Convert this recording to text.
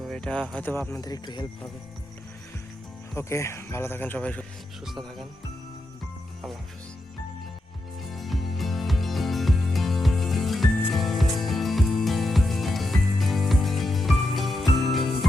এটা হয়তো আপনাদের একটু হেল্প হবে। ওকে, ভালো থাকেন সবাই, সুস্থ থাকেন। আল্লাহ হাফিজ।